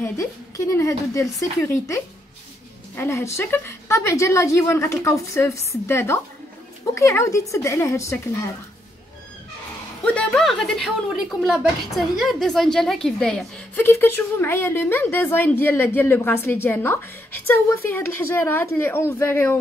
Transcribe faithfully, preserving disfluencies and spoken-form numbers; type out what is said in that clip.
هادي كاينين هادو ديال ال sécurité على هاد الشكل. الطابع ديال la ديوان غتلقاو في السداده وكيعاود يتسد على هاد الشكل هذا. ودابا غادي نحاول نوريكم la bague حتى هي ال design ديالها كيف داير. فكيف كتشوفوا معايا le même design ديال ديال le bracelet ديالنا، حتى هو فيه هاد الحجيرات اللي en vert.